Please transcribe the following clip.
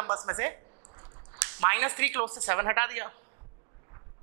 Numbers में से -3 close से 7 हटा दिया।